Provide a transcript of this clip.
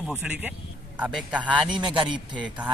भोसड़ी के। अबे कहानी में गरीब थे, कहानी।